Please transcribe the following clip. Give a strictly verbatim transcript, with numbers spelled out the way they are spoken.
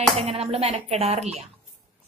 അങ്ങനെ നമ്മൾ മെനക്കെടാറില്ല.